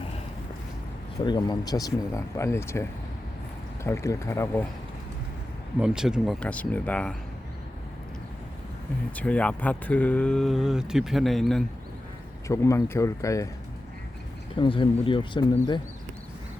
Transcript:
소리가 멈췄습니다. 빨리 제 갈 길 가라고 멈춰준 것 같습니다. 저희 아파트 뒤편에 있는 조그만 겨울가에 평소에 물이 없었는데.